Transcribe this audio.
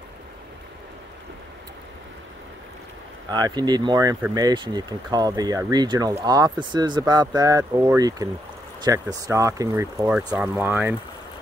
If you need more information, you can call the regional offices about that, or you can check the stocking reports online.